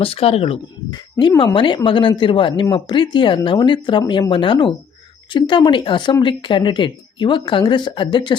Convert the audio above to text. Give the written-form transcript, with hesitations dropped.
ನಮಸ್ಕಾರಗಳು. ನಿಮ್ಮ ಮನೆ ಮಗನಂತಿರುವ ನಿಮ್ಮ ಪ್ರೀತಿಯ ನವನೀತ್ ರಾಮ್ ಎಂಬ ನಾನು ಚಿಂತಾಮಣಿ ಅಸೆಂಬ್ಲಿ ಕ್ಯಾಂಡಿಡೇಟ್, ಯುವ ಕಾಂಗ್ರೆಸ್ ಅಧ್ಯಕ್ಷ.